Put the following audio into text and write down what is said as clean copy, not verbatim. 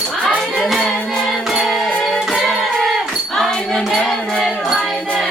Ай, не, не, не, не, не, ай, не, не, не, ай, не.